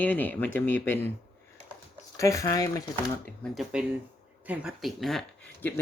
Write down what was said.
เนี่ยมันจะมีเป็น คล้ายๆ ไม่ใช่ตัวน็อตมันจะเป็นแท่งพลาสติกนะฮะยึด